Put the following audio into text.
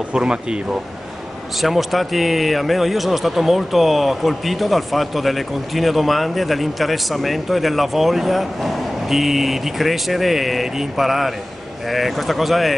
Formativo? Siamo stati, almeno io sono stato molto colpito dal fatto delle continue domande, dell'interessamento e della voglia di crescere e di imparare. Questa cosa è